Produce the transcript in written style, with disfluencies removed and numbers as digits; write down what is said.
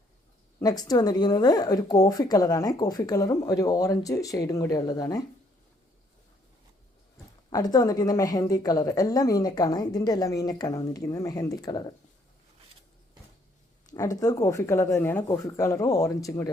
Next വന്നിരിക്കുന്നത് ഒരു coffee കളറാണ്. കോഫി കളറും ഒരു ഓറഞ്ച് ഷെയ്ഡും കൂടെ ഉള്ളതാണ്. അടുത്ത് വന്നിരിക്കുന്നത് മെഹന്തി കളർ. എല്ലാം വീനക്കാണ്. ഇതിന്റെ എല്ലാം വീനക്കാണ് വന്നിരിക്കുന്നത്, മെഹന്തി കളർ. അടുത്തത് കോഫി കളർ തന്നെയാണ്. കോഫി കളറും ഓറഞ്ചും കൂടെ.